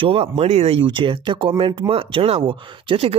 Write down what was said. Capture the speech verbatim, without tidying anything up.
જોવા મળી રહ્યું છે તે કોમેન્ટમાં જણાવો, જેથી.